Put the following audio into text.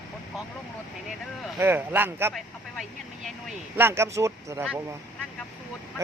ขนของลงรถให้แน่เด้อ เออ ลังกับ เอาไปไว้เฮียนแม่ยายนุ้ย ลังกับสูท สำหรับผมว่า ลังกับสูทมา